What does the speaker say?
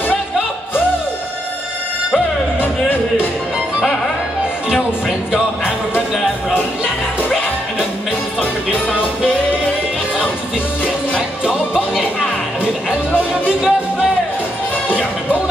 Friends go, woo! Hey, look at here. You know, friends go abracadabra, let it rip, and then make the sucker disappear. Don't you think it's back your buggy eye? I'm here to answer all your business. You got me.